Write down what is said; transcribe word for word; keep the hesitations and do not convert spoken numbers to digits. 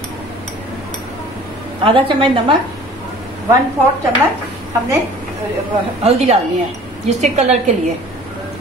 आधा चम्मच नमक, वन फोर्थ चम्मच हमने हल्दी डालनी है जिसके कलर के लिए।